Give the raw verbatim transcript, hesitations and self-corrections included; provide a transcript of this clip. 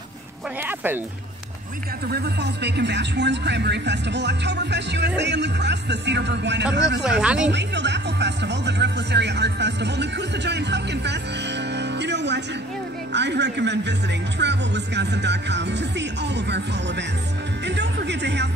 What happened? We've got the River Falls Bacon Bash, Warren's Cranberry Festival, Oktoberfest U S A in La Crosse, the Cedarburg Wine and Harvest Come this way, honey. Festival, Mayfield Apple Festival, the Driftless Area Art Festival, Nekoosa Giant Pumpkin Fest. You know what? I recommend visiting travel wisconsin dot com to see all of our fall events. And don't forget to have